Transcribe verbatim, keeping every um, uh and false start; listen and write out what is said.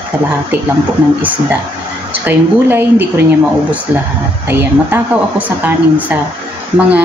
Kalahati lang po ng isda. Tsaka yung gulay, hindi ko rin niya maubos lahat. Ayan, matakaw ako sa kanin sa mga